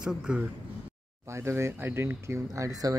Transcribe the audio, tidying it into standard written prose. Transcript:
So good. By the way, I didn't give I 7.